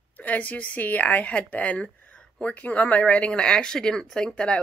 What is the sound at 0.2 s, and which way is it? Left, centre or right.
Speech, left.